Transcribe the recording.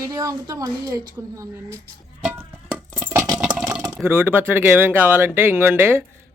Video అంకుతో మళ్ళీ చేయించుకుంటున్నాను నేను. రోటి పచ్చడికి ఏమేం కావాలంటే ఇంగోండి.